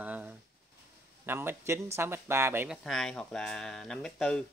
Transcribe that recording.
5m9, 6m3, 7m2 hoặc là 5m4.